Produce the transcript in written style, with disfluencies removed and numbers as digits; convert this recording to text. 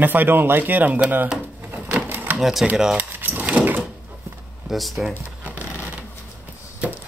If I don't like it, I'm gonna take it off. This thing.